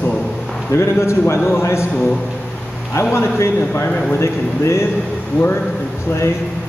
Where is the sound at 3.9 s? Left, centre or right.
Centre.